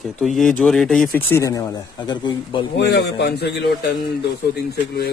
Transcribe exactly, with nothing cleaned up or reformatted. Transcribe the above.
तो ये जो रेट है ये फिक्स ही रहने वाला है अगर कोई बल्क में लेता है। होएगा पाँच सौ किलो टन, दो सौ तीन सौ किलो।